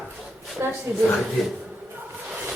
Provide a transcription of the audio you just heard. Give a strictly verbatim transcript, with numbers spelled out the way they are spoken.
Старший. Заходи.